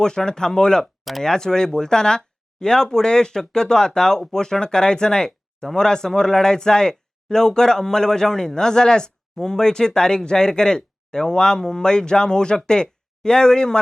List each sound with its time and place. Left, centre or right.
0.0 s speech: centre